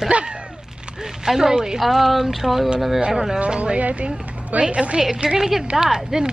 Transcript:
I'm Trolli. Like, trolley, whatever. I don't know. Trolli, I think. What? Wait, okay, if you're going to get that, then